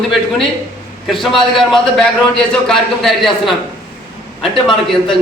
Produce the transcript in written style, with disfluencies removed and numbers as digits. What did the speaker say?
పెట్టుకుని కృష్ణమాదిగ గారు మాత్రం బ్యాక్గ్రౌండ్ చేసి ఒక కార్యక్రమం తయారు చేస్తున్నారు. అంటే మనకి ఎంత.